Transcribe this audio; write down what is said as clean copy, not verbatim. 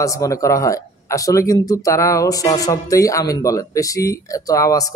মনে করা হয়। আসলে কিন্তু তারাও সশব্দেই আমিন বলেন, বেশি এত আওয়াজ।